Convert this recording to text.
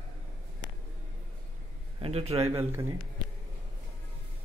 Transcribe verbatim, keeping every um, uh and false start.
and a dry balcony.